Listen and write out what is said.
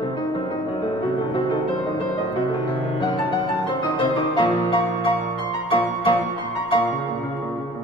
(no speech)